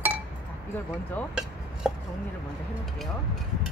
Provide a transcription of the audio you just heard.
자, 이걸 먼저 정리를 먼저 해놓을게요.